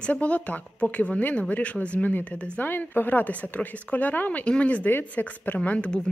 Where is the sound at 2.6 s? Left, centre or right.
Left.